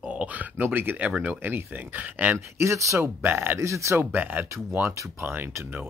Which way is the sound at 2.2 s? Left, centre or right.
Right.